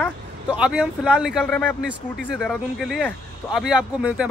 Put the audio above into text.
तो अभी हम फिलहाल निकल रहे हैं अपनी स्कूटी से देहरादून के लिए। तो अभी आपको मिलते हैं।